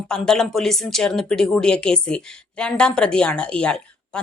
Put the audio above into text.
പന്തളം പോലീസും ചേർന്ന് പിടികൂടിയ കേസിൽ രണ്ടാം പ്രതിയാണ് ഇയാൾ.